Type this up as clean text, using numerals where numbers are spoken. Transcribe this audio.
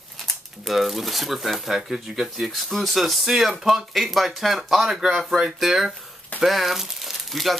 With the Superfan package, you get the exclusive CM Punk 8x10 autograph right there. Bam! We got